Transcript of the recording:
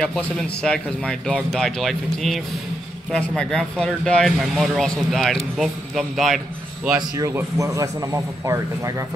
Yeah, plus I've been sad because my dog died July 15th. So after my grandfather died, my mother also died, and both of them died last year, less than a month apart, because my grandfather